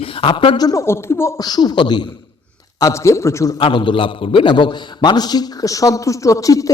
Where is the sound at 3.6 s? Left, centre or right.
Left.